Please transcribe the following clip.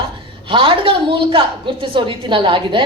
ಹಾಡುಗಳ ಮೂಲಕ ಗುರುತಿಸೋ ರೀತಿನಲ್ಲಿ ಆಗಿದೆ.